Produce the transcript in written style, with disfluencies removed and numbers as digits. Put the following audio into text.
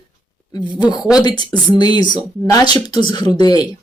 виходить знизу, начебто з грудей.